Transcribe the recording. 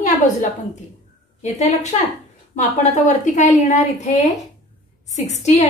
या बाजूला पण 3. येते लक्षात? मग आपण आता वरती काय लिहिणार इथे? 60.